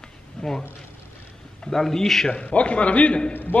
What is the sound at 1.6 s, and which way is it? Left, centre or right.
Speech, centre.